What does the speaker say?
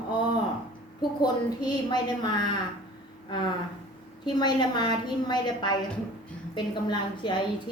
อ้อทุกคนที่ไม่ได้มา ที่ไม่ได้มาที่ไม่ได้ไป เป็นกำลังใจที่